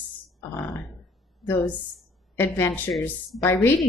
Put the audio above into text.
those adventures by reading.